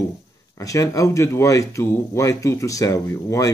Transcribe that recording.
عشان أوجد y2، y2 تساوي.